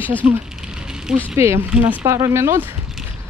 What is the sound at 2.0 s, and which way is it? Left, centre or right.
Speech, right.